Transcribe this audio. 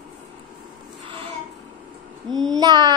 9.